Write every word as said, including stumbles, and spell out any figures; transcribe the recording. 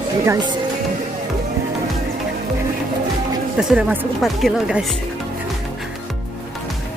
Ya guys, kita sudah masuk empat kilo guys.